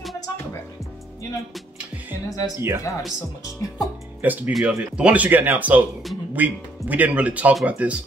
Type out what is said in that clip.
Want to talk about it, you know? And that's God, it's so much. That's the beauty of it. The one that you got now, so we didn't really talk about this.